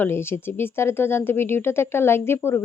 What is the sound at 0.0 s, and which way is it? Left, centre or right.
Speech, left.